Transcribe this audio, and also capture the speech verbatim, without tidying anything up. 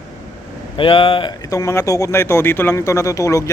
Kaya itong mga tukod na ito, dito lang ito natutulog.